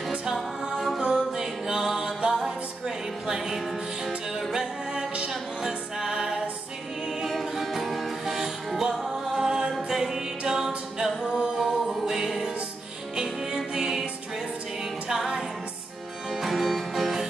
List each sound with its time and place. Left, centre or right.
0.3 s music: centre
4.9 s music: right
5.7 s music: centre
7.2 s music: centre
15.0 s music: centre